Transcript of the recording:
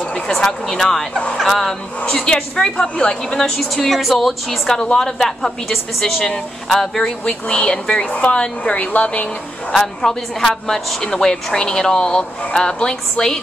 Because how can you not? She's very puppy-like. Even though she's 2 years old, she's got a lot of that puppy disposition, very wiggly and very fun, very loving. Probably doesn't have much in the way of training at all. Blank slate.